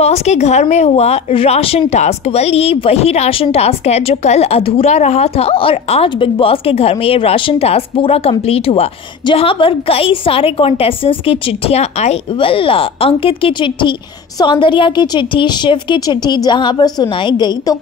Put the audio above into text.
Boss के घर में हुआ ration task. Well, ये वही राशन टास्क है जो कल अधूरा रहा था और आज बिग बॉस के घर में ये राशन टास्क पूरा कंप्लीट हुआ, जहां पर कई सारे कॉन्टेस्टेंट्स की चिट्ठियां आई। वेल, अंकित की चिट्ठी, सौंदर्या की चिट्ठी, शिव की चिट्ठी जहां पर सुनाई गई तो।